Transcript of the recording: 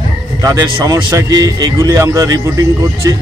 তাদের সমস্যা কি, এগুলি আমরা রিপোর্টিং করছি।